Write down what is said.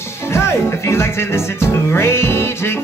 Hey! If you like to listen to Rage.